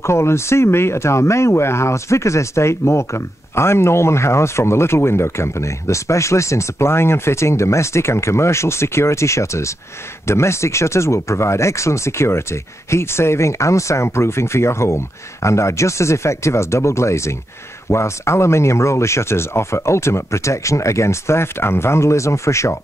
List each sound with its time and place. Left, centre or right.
0.0 s speech: left